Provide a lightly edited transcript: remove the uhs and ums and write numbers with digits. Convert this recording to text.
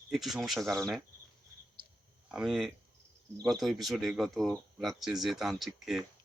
একটু সমস্যার কারণে। আমি গত এপিসোডে গত রাত্রে যে তান্ত্রিককে